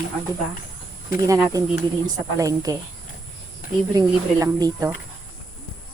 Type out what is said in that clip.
O, diba? Hindi na natin bibilihin sa palengke. Libreng-libre lang dito.